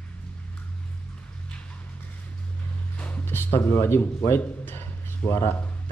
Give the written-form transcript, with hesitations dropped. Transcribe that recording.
Astagfirullahaladzim, wait, suara.